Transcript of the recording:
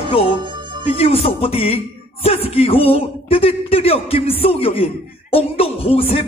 哥，你有所不知，这是机会，你得了金属玉印，王龙夫妻。